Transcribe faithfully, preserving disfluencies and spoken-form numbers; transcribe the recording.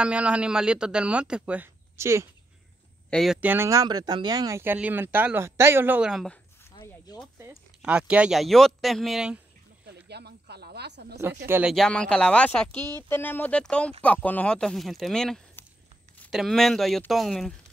También los animalitos del monte, pues, sí. Ellos tienen hambre también, hay que alimentarlos. Hasta ellos logran, va. Hay ayotes. Aquí hay ayotes, miren. Los que le llaman calabaza, no sé si Los que le llaman calabaza. Aquí tenemos de todo un poco nosotros, mi gente, miren. Tremendo ayotón, miren.